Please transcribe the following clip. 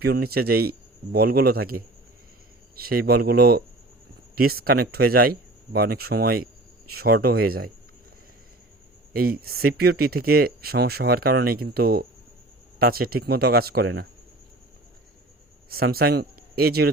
সিপিইউর নিচে যেই বলগুলো থাকে সেই বলগুলো ডিসকানেক্ট হয়ে যায় বা অনেক সময় শর্টও হয়ে যায়। এই সিপিইউটি থেকে সমস্যা হওয়ার কারণে কিন্তু টাচে ঠিকমতো কাজ করে না। Samsung A0।